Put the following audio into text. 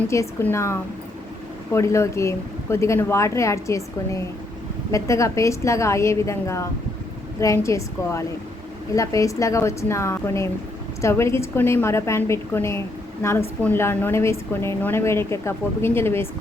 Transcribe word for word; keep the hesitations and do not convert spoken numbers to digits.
చేసుకున్న పొడిలోకి కొద్దిగా water add చేసుకొని మెత్తగా పేస్ట్ లాగా అయ్యే విధంగా గ్రైండ్ చేసుకోవాలి. ఇలా పేస్ట్ లాగా వచ్చిన కొని స్టవ్ వెలిగించుకొని మరో ప్యాన్ పెట్టుకొని నాలుగు స్పూన్ల నూనె వేసుకొని, నూనె వేడెక్కాక పోపు గింజలు వేసుకొని.